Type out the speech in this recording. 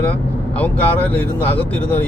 അവൻ കാറിൽ ഇരുന്ന് അകത്തിരുന്ന്.